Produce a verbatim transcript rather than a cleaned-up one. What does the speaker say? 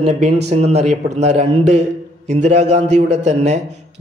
തന്നെ ബിൻ സിംഗ് എന്നറിയപ്പെടുന്ന രണ്ട് ഇന്ദിരാഗാന്ധിയുടെ തന്നെ.